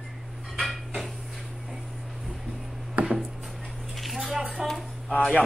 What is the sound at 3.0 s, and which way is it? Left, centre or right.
Chopping, right.